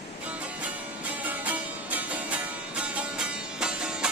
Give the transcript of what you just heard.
(no speech)